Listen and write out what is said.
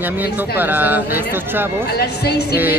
Para estos chavos.